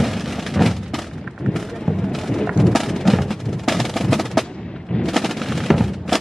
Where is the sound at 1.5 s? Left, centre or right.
Centre.